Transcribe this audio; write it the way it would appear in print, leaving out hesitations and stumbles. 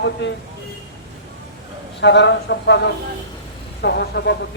সাধারণ সম্পাদক, সহসভাপতি।